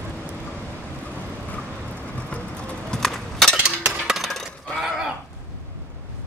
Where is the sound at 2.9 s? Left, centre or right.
Centre.